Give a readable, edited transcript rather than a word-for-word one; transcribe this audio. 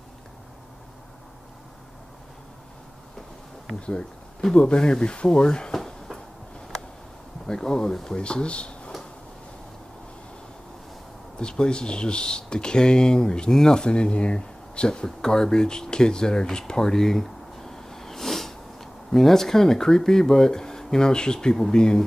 Looks like people have been here before, like all other places. This place is just decaying. There's nothing in here except for garbage, kids that are just partying. I mean, that's kind of creepy, but you know, it's just people being